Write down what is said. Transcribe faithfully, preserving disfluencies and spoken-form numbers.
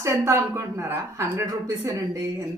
ఎంత అనుకుంటున్నారా? హండ్రెడ్ రూపీసేనండి.